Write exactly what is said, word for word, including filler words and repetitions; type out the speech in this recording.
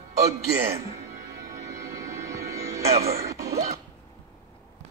Again. Ever.